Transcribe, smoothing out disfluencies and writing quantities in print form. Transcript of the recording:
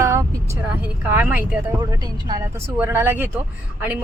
Picture आहे काय माहिती, आता एवढं टेन्शन आलं. आता सुवर्णाला घेतो आणि.